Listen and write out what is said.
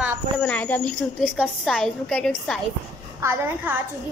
पापड़ बनाए थे, आप देख सकते हो इसका size, look at its size. आधा मैं खा चुकी।